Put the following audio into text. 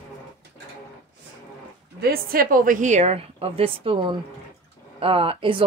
This tip over here of this spoon is